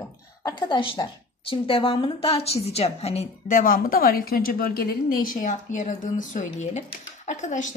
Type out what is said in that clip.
Arkadaşlar şimdi devamını daha çizeceğim. Hani devamı da var. İlk önce bölgelerin ne işe yaradığını söyleyelim. Arkadaşlar.